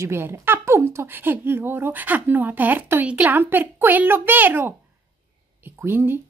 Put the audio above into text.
GBR. Appunto, e loro hanno aperto il Glamper, quello vero! E quindi?